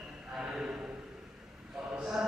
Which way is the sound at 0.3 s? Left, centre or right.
Centre.